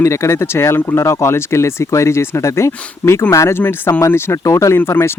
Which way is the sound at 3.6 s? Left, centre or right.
Left.